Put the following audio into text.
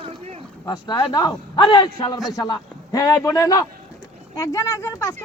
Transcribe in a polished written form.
পাঁচটা নাও। আরে শালার ভাই শালা, হ্যাঁ আইবো না। একজন একজন পাস।